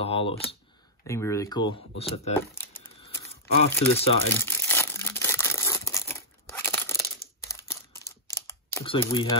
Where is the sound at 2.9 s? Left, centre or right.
Centre.